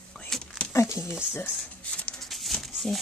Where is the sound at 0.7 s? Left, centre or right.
Left.